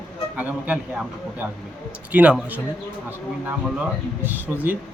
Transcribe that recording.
আগামীকাল হে আমরা কোর্টে আসবে। কি নাম আসামি? আসামির নাম হলো বিশ্বজিৎ।